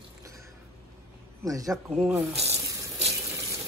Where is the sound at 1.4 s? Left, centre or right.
Centre.